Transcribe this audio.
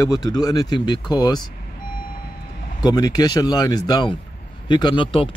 Able to do anything because communication line is down. He cannot talk.